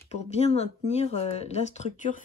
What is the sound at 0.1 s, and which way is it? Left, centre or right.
Speech, left.